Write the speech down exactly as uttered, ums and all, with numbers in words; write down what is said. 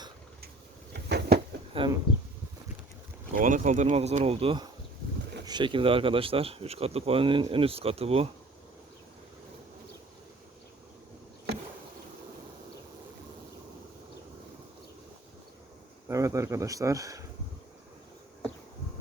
Hem kovanı kaldırmak zor oldu. Şu şekilde arkadaşlar. Üç katlı kovanın en üst katı bu. Evet arkadaşlar.